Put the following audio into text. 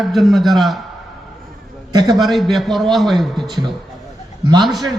জন্য যারা একেবারেই বেপরোয়া হয়ে উঠেছিল, মানুষের।